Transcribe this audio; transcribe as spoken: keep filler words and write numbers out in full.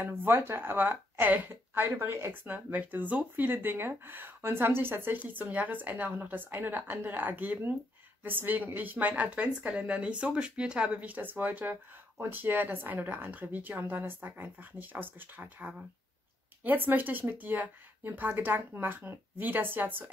Wollte, aber ey, Heidemarie Exner möchte so viele Dinge und es haben sich tatsächlich zum Jahresende auch noch das ein oder andere ergeben, weswegen ich meinen Adventskalender nicht so bespielt habe, wie ich das wollte und hier das ein oder andere Video am Donnerstag einfach nicht ausgestrahlt habe. Jetzt möchte ich mit dir mir ein paar Gedanken machen, wie das Jahr zu